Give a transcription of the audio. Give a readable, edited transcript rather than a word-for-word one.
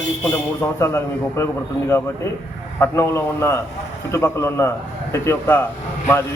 తీసుకుంటే 3 సంవత్సరాల దాకా మీకు ఉపయోగపడుతుంది. కాబట్టి పట్టణంలో ఉన్న చుట్టుపక్కల ఉన్న ప్రతి ఒక్క మా.